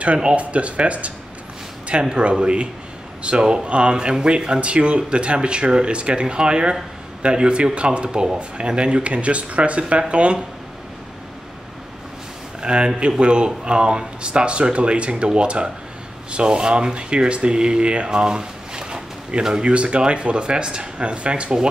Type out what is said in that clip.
Turn off the vest temporarily. So and wait until the temperature is getting higher that you feel comfortable of, and then you can just press it back on and it will start circulating the water. So here's the user guide for the vest, and thanks for watching.